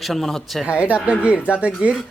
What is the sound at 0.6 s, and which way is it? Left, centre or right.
Speech, right.